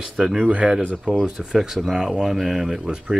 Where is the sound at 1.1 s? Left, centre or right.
Right.